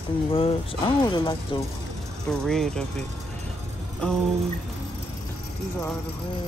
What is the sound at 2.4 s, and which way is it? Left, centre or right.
Speech, centre.